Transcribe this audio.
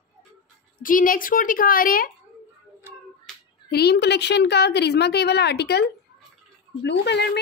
जी next coat दिखा रहे हैं रीम कलेक्शन का करिश्मा का ये वाला article blue colour में।